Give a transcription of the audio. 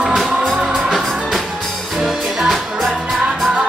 Looking out for another.